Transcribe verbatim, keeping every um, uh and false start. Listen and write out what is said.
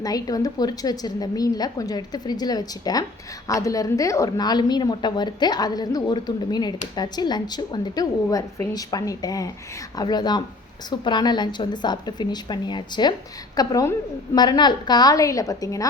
Night வந்து பொரிச்சு வச்சுருந்த மீனில் கொஞ்சம் எடுத்து ஃப்ரிட்ஜில் வச்சுட்டேன். அதுலேருந்து ஒரு நாலு மீன் மட்டும் வறுத்து அதுலேருந்து ஒரு துண்டு மீன் எடுத்துக்கிட்டாச்சு. லஞ்சு வந்துட்டு ஓவர், ஃபினிஷ் பண்ணிட்டேன். அவ்வளோதான். சூப்பரான லஞ்ச் வந்து சாப்பிட்டு ஃபினிஷ் பண்ணியாச்சு. அதுக்கப்புறம் மறுநாள் காலையில் பார்த்திங்கன்னா.